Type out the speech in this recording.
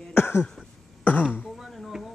Go running all over.